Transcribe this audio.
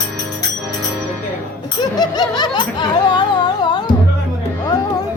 हळू हळू हळू हळू हळू.